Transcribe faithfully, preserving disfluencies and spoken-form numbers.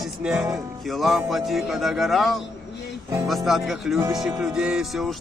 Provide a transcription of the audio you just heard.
Смех, и лампа тихо догорал. В остатках любящих людей все ушло.